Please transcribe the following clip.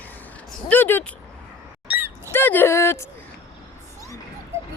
Düdüt. Düdüt.